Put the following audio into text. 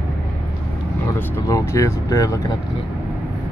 Notice the little kids up there looking at the.